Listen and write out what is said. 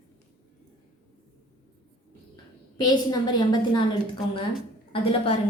Page number 84 எடுத்துக்கோங்க. அதில் பாருங்கள்.